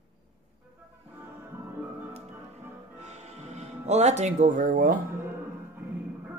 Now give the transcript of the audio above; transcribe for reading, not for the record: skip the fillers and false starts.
Well, that didn't go very well.